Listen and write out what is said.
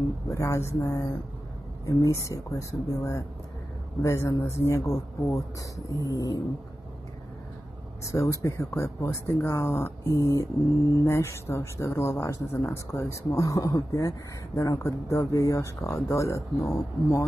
Razne emisije koje su bile vezane za njegov put i sve uspjehe koje je postigao i nešto što je vrlo važno za nas koji smo ovdje, da onako dobije još kao dodatnu moć.